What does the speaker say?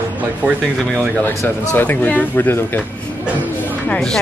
Like 4 things and we only got like 7, so I think we did okay. All right.